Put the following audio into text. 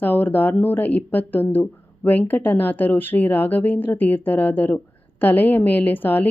1621 ವೆಂಕಟನಾಥರು ಶ್ರೀ ರಾಘವೇಂದ್ರ ತೀರ್ಥರಾದರು. ತಲೆಯ ಮೇಲೆ.